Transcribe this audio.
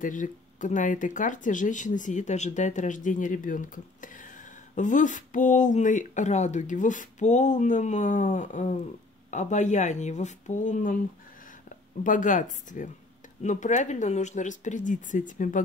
На этой карте женщина сидит, ожидает рождения ребенка. Вы в полной радуге, вы в полном обаянии, вы в полном богатстве. Но правильно нужно распорядиться этими богатствами.